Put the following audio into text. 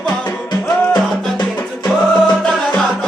బాబులు. రాత నేర్చుకో తల రాత.